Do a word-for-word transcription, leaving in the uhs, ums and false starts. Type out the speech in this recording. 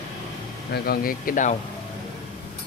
Rồi còn cái cái đầu.